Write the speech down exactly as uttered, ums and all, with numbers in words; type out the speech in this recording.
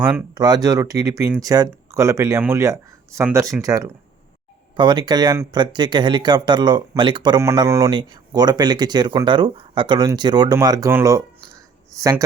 Mohan, Razole TDP incharge Gollapalli అమూల్య సందర్శించారు. పవన్ కళ్యాణ్ ప్రత్యేక హెలికాప్టర్లో మలికిపురం మండలంలోని గూడపల్లికి చేరుకుంటారు. అక్కడ నుంచి రోడ్డు మార్గంలో శంకర్.